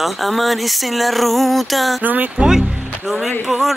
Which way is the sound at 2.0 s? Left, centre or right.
Right.